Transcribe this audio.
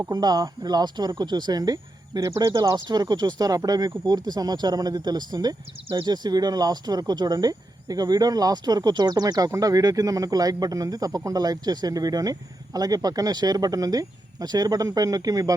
తప్పకుండా మీరు లాస్ట్ వరకు చూసేయండి. మీరు ఎప్పుడైతే లాస్ట్ వరకు చూస్తారో అప్పుడే మీకు పూర్తి సమాచారం అనేది తెలుస్తుంది. దయచేసి వీడియోను లాస్ట్ వరకు చూడండి. ఇక వీడియోను లాస్ట్ వరకు చూడటమే కాకుండా వీడియో కింద మనకు లైక్ బటన్ ఉంది, తప్పకుండా లైక్ చేసేయండి వీడియోని. అలాగే పక్కనే షేర్ బటన్ ఉంది, ఆ షేర్ బటన్ పైన నొక్కి మీ